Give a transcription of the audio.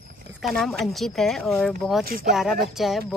इसका नाम अंचित है और बहुत ही प्यारा बच्चा है।